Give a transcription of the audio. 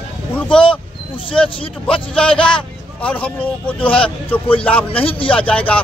उनको उससे सीट बच जाएगा और हम लोगों को जो है तो कोई लाभ नहीं दिया जाएगा।